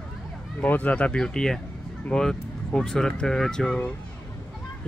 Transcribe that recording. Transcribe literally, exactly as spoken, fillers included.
बहुत ज़्यादा ब्यूटी है, बहुत खूबसूरत जो।